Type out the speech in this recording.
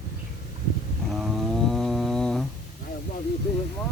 อ๋อ ให้บ่มีตู้